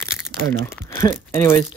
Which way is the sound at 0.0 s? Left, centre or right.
Centre.